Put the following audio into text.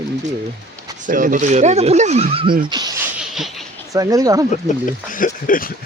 എന്ത് സംഗതി കാണാൻ പറ്റുന്നില്ലേ?